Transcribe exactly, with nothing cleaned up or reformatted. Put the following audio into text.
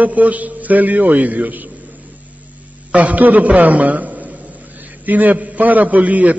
Όπως θέλει ο ίδιος. Αυτό το πράγμα είναι πάρα πολύ.